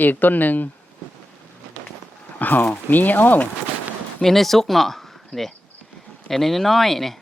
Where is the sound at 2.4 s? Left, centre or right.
Left.